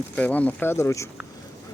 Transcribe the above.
Івану Федоровичу.